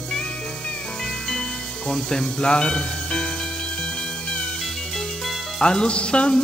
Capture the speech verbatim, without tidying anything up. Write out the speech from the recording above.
Contemplar a los santos.